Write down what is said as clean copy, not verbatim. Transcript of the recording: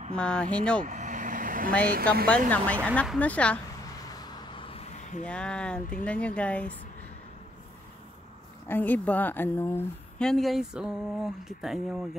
Mahinog. May kambal na, may anak na siya. Yan, tingnan nyo guys. Ang iba, ano, yan guys, oh, kita nyo.